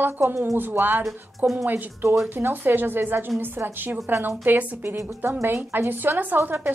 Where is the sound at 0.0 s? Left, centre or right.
Right.